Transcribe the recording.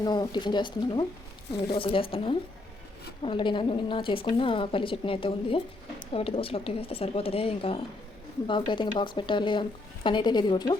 నేను టిఫిన్ చేస్తున్నాను, దోశలు చేస్తాను. ఆల్రెడీ నన్ను నిన్న చేసుకున్న పల్లి చట్నీ అయితే ఉంది కాబట్టి దోశలు ఒకటి వేస్తే సరిపోతుంది. ఇంకా బాబుకి అయితే ఇంకా బాక్స్ పెట్టాలి, పని అయితే లేదు ఈరోజు.